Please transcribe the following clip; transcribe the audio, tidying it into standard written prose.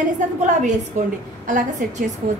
వేసిన తర్వాత గులాబీ వేసుకోండి, అలాగా సెట్ చేసుకోవచ్చు.